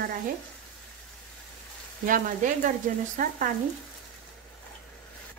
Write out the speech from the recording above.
आहे. यामध्ये गरजेनुसार पाणी.